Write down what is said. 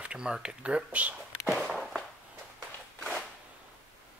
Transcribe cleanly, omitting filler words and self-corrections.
Aftermarket grips.